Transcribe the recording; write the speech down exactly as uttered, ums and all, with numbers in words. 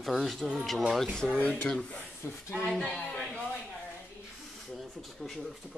Thursday, July third, ten fifteen. I thought you were going already. San Francisco Sheriff's Department.